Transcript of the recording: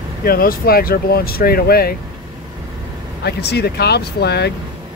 You know, those flags are blown straight away. I can see the Cobb's flag.